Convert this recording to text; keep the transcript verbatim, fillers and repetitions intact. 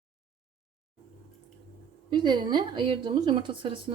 Üzerine ayırdığımız yumurta sarısını